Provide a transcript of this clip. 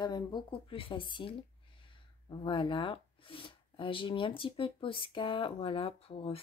Quand même beaucoup plus facile. Voilà. J'ai mis un petit peu de Posca, voilà, pour